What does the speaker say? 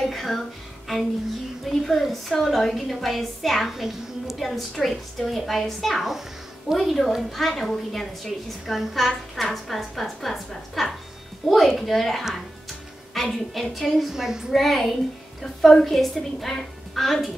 Cool. And when you put it solo, you can do it by yourself. Like you can walk down the streets doing it by yourself, or you can do it with a partner walking down the street, just going pass, pass, pass, pass, pass, pass, pass. Or you can do it at home. And it challenges my brain to focus, to beat my auntie.